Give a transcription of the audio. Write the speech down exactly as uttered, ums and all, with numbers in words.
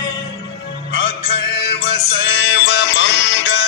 अखर्व सर्वमङ्गल।